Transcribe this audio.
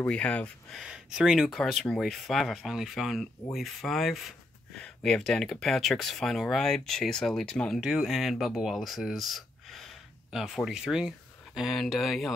We have three new cars from Wave 5. I finally found Wave 5. We have Danica Patrick's Final Ride, Chase Elliott's Mountain Dew, and Bubba Wallace's 43. And yeah,